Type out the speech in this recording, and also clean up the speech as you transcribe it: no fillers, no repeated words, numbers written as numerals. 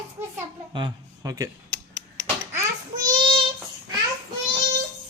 ஆ, okay.